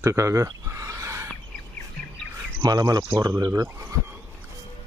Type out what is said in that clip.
இதுக்காக மலை மேலே போகிறது இது.